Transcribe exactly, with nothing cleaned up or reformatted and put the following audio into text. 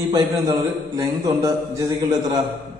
ഈ പൈപ്പിന് എന്താണ്? ഒരു ലെങ്ത് ഉണ്ട്, which is equal എത്ര?